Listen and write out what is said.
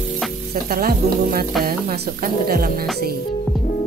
Setelah bumbu matang, masukkan ke dalam nasi.